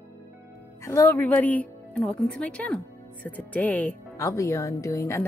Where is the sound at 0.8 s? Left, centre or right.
Centre.